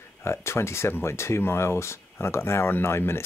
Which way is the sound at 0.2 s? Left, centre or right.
Left.